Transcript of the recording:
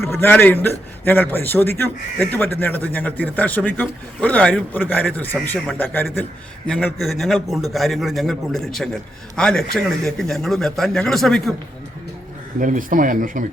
പിന്നാലെയുണ്ട്. ഞങ്ങൾ പരിശോധിക്കും. തെറ്റുപറ്റുന്നിടത്ത് ഞങ്ങൾ തിരുത്താൻ ശ്രമിക്കും. ഒരു കാര്യത്തിൽ സംശയം വേണ്ട. അക്കാര്യത്തിൽ ഞങ്ങൾക്കുണ്ട് കാര്യങ്ങൾ, ഞങ്ങൾക്കുണ്ട് ലക്ഷ്യങ്ങൾ. ആ ലക്ഷ്യങ്ങളിലേക്ക് ഞങ്ങളും എത്താൻ ഞങ്ങൾ ശ്രമിക്കും. എന്തായാലും വിശദമായ അന്വേഷണം.